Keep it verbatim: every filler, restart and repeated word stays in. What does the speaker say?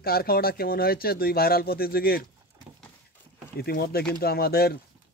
কার খাওয়াটা কেমন হয়েছে দুই ভাইরাল প্রতিযোগীর। ইতিমধ্যে কিন্তু আমাদের।